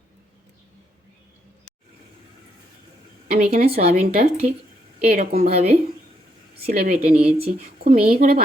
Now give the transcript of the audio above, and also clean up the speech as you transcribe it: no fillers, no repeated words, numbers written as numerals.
আমি এখানে সয়াবিনটা ঠিক এরকমভাবে শিলে বেটে নিয়েছি, খুব মিহি করে।